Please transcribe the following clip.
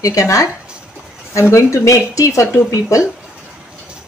You can add. I am going to make tea for two people.